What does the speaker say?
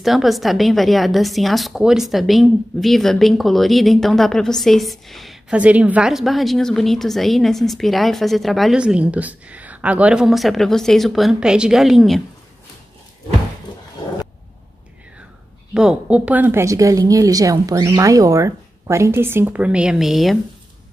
Estampas tá bem variada, assim, as cores tá bem viva, bem colorida, então dá pra vocês fazerem vários barradinhos bonitos aí, né, se inspirar e fazer trabalhos lindos. Agora eu vou mostrar pra vocês o pano pé de galinha. Bom, o pano pé de galinha, ele já é um pano maior, 45 por 66.